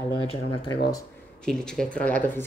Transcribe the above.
Allora già era un'altra cosa. Cilic che è crollato fisicamente.